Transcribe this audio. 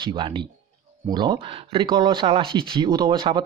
Jiwani. Mula rikala salah siji utawa sawetara.